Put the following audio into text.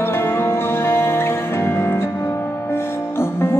When I'm